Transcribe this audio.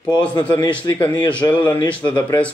Poznata Nišlijka nije želela ništa da preskoči.